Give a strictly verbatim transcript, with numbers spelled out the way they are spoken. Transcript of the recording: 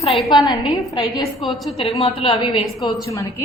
Fry pan అండి, fry చేసుకోవచ్చు, తిరుగుమాతలు అవి వేసుకోవచ్చు మనకి.